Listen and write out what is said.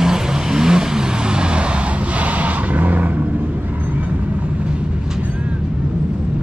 (no speech)